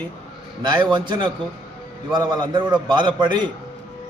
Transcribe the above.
న్యాయ వంచనకు ఇవాళ వాళ్ళందరూ కూడా బాధపడి.